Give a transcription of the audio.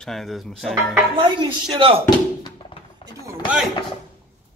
Change this machine. So lighten this shit up and do it right.